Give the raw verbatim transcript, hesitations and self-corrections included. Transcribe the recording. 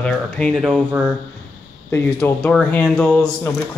Or painted over. They used old door handles. Nobody cleaned.